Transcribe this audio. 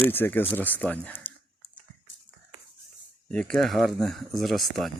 Дивіться, яке зростання. Яке гарне зростання.